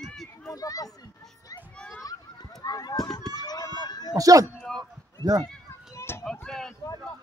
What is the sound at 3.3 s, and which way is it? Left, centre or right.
Run, left.